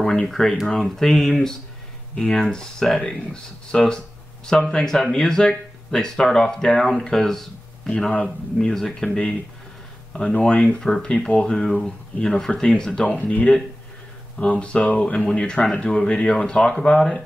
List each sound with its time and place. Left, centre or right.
0.0 s speech: centre
8.5 s speech: centre
10.3 s speech: left
10.8 s speech: centre
13.0 s speech: left; by 17.2 s centre